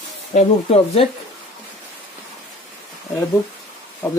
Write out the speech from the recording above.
A book to object, a book.